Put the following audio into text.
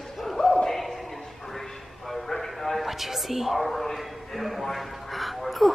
What you see? Ooh.